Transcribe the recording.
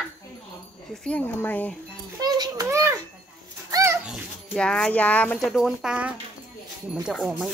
จะเฟี้ยงทำไม อย่า อย่า มันจะโดนตา เดี๋ยวมันจะออกมา